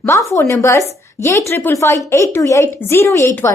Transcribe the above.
మా phone numbers 8555828081.